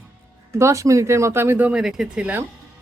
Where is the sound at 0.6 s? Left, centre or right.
Right.